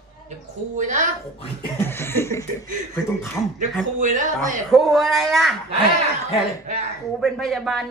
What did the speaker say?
อย่าคุยนะ ไม่ต้องทำ อย่าคุยนะ ครูอะไรล่ะ แพ้เลย กูเป็นพยาบาล